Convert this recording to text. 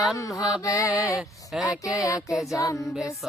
হবে, একে একে জানবে।